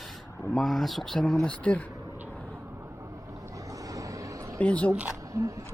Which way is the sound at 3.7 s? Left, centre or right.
Right.